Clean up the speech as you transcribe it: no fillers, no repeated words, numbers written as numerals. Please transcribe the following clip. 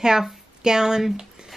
Half gallon.